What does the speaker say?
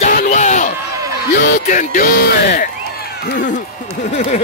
Dunwell! You can do it!